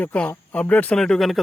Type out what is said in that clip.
యొక్క అప్డేట్స్ అనేటివి కనుక.